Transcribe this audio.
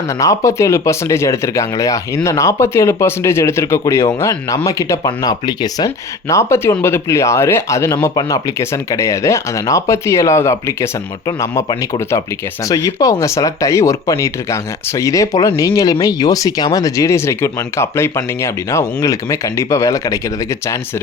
அந்த 47% எடுத்திருக்காங்க இல்லையா, இந்த 47% எடுத்திருக்கக்கூடியவங்க நம்ம கிட்ட பண்ண அப்ளிகேஷன் 49.6, அது நம்ம பண்ண அப்ளிகேஷன் கிடையாது. அந்த 47வது அப்ளிகேஷன் மட்டும் நம்ம பண்ணி கொடுத்த அப்ளிகேஷன். ஸோ இப்போ அவங்க செலக்ட் ஆகி ஒர்க் பண்ணிட்டு இருக்காங்க. ஸோ இதே போல் நீங்களுமே யோசிக்காமல் இந்த ஜிடிஎஸ் ரெக்ரூட்மெண்ட்க்கு அப்ளை பண்ணீங்க அப்படின்னா உங்களுக்குமே கண்டிப்பாக வேலை கிடைக்கிறதுக்கு சான்ஸ்.